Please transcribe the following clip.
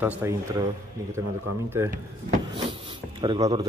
Asta intră, din câte mi-aduc aminte, regulator de